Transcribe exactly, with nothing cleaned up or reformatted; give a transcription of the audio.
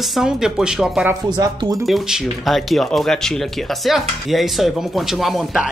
Depois que eu aparafusar tudo, eu tiro. Aqui, ó, ó o gatilho aqui, tá certo? E é isso aí, vamos continuar a montagem.